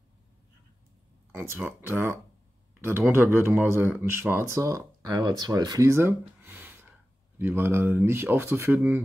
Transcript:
Und zwar da. Darunter gehört normalerweise ein schwarzer, einmal zwei Fliese. Die war leider nicht aufzufinden.